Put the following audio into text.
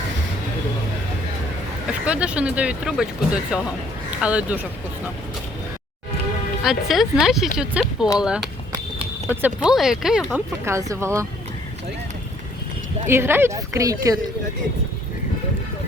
Шкода, що не дають трубочку до цього, але дуже вкусно. А це значить оце поле. Оце поле, яке я вам показувала. І грають в крікет.